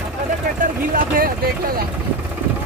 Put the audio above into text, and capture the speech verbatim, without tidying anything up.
Tractor घिन लाते देख ला।